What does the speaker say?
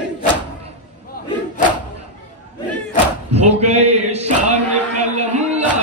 हो गए शान कलम।